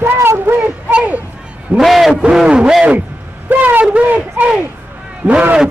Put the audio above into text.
Down with hate! No to hate! Down with hate! No.